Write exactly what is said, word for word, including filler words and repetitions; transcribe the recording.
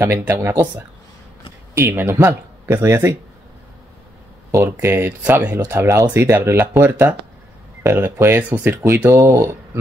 A una cosa. Y menos mal que soy así. Porque, sabes, en los tablaos sí te abren las puertas, pero después su circuito.